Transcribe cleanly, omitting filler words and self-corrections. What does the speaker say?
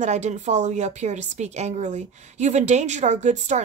That I didn't follow you up here to speak angrily. You've endangered our good start.